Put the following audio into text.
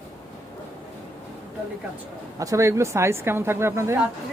Totally কাজ করা। আচ্ছা ভাই, এগুলো সাইজ কেমন থাকবে আপনাদের?